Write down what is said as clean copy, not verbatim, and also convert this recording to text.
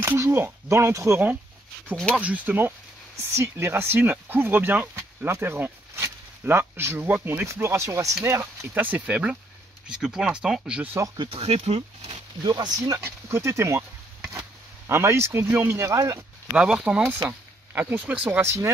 Toujours dans l'entre-rang pour voir justement si les racines couvrent bien l'interrang. Là, je vois que mon exploration racinaire est assez faible, puisque pour l'instant, je sors que très peu de racines côté témoin. Un maïs conduit en minéral va avoir tendance à construire son racinaire.